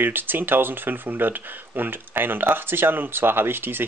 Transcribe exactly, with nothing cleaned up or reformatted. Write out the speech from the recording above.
Bild zehntausendfünfhunderteinundachtzig an, und zwar habe ich diese